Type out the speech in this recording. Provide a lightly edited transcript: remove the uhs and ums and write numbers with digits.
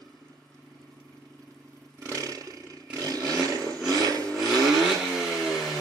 (no speech)